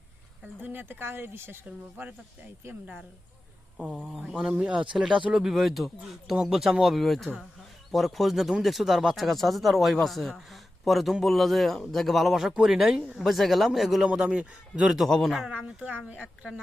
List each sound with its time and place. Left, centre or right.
0.6 s speech: right
3.9 s speech: centre
4.5 s speech: right
13.1 s speech: centre
14.2 s speech: centre
15.1 s speech: centre
15.5 s speech: right